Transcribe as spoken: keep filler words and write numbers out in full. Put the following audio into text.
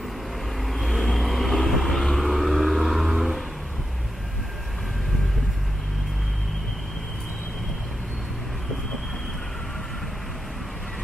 (no speech)